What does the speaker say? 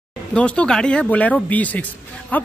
दोस्तों गाड़ी है बोलेरो B6। अब